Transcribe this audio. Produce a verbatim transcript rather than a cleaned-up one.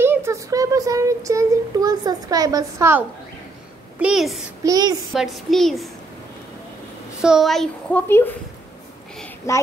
Subscribers and changing twelve subscribers. How? Please, please, but please. So I hope you like.